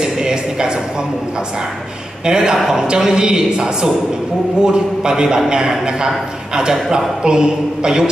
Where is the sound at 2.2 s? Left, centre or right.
Centre.